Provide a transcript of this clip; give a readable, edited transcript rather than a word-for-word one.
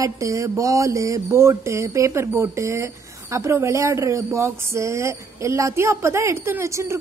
Ball, போட்டு, paper போட்டு, அப்புறம் விளையாடுற பாக்ஸு எல்லாத்தையும் அப்பதான் எடுத்துன்னு வச்சுட்டு.